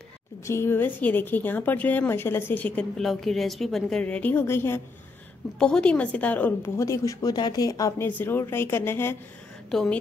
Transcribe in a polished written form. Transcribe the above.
तो जी बस ये देखिए यहाँ पर जो है माशाल्लाह से चिकन पुलाव की रेसिपी बनकर रेडी हो गई है। बहुत ही मज़ेदार और बहुत ही खुशबूदार थे, आपने ज़रूर ट्राई करना है। तो उम्मीद।